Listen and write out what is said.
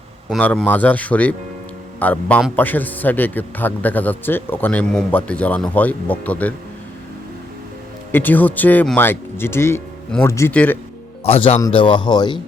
ওনার মাজার শরীফ। আর বাম পাশের সাইডে একটি থাক দেখা যাচ্ছে, ওখানে মোমবাতি জ্বালানো হয় ভক্তদের। এটি হচ্ছে মাইক, যেটি মসজিদের আজান দেওয়া হয়।